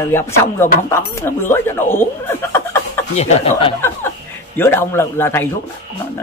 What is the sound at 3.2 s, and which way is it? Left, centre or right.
Speech, left.